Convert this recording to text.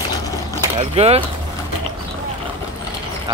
That's good?